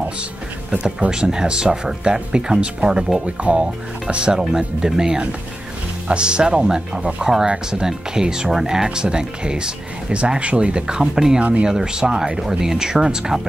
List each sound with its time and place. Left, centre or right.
0.7 s speech: right
3.4 s speech: right
4.1 s speech: right